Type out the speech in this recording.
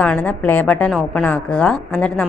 കാണുന്ന play button open ആക്കുക. എന്നിട്ട്.